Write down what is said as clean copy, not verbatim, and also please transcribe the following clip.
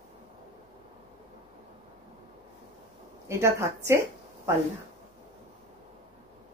এটা থাকছে পাল্লা।